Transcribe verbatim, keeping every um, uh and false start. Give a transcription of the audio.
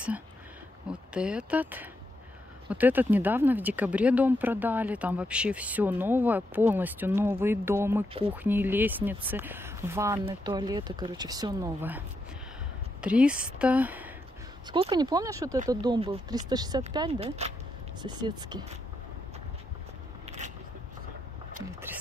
Вот этот. Вот этот недавно в декабре дом продали. Там вообще все новое, полностью новые дома, кухни, лестницы, ванны, туалеты. Короче, все новое. триста... Сколько, не помнишь, вот этот дом был? триста шестьдесят пять, да? Соседский. Или триста.